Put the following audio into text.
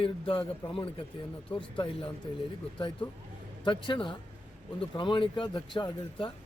ಇದ್ದಾಗ ಪ್ರಾಮಾಣಿಕತೆಯನ್ನು ತೋರಿಸ್ತಾ ಇಲ್ಲ ಅಂತ ಹೇಳಿ ಗೊತ್ತಾಯಿತು. ತಕ್ಷಣ ಒಂದು ಪ್ರಾಮಾಣಿಕ ದಕ್ಷ ಆಡಳಿತ.